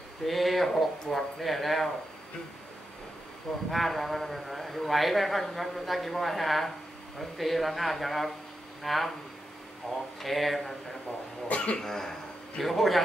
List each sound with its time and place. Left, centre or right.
0.3 s a man's voice: centre
3.7 s a man's voice: centre
10.2 s a man's voice: centre
11.4 s cough: left
11.7 s a man's voice: centre